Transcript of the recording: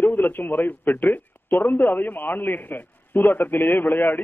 20 லட்சம் வரை பெற்று தொடர்ந்து அதையும் ஆன்லைன் சூதாட்டத்திலேயே விளையாடி.